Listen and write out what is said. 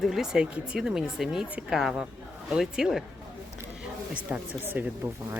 Дивлюся, які ціни, мені самій цікаво. Полетіли? Ось так це все відбувається.